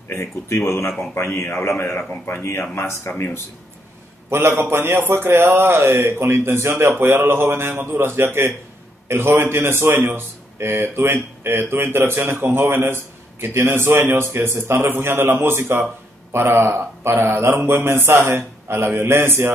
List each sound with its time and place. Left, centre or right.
0.1 s a man's voice: left
2.0 s speech: left
2.7 s a man's voice: left
4.3 s a man's voice: right